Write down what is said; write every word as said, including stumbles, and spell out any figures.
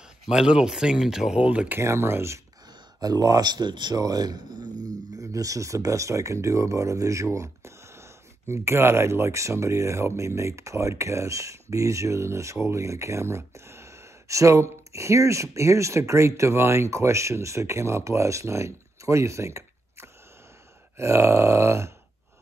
My little thing to hold a camera is, I lost it, so I this is the best I can do about a visual. God, I'd like somebody to help me make podcasts. Be easier than this holding a camera. So here's, here's the great divine questions that came up last night. What do you think? Uh,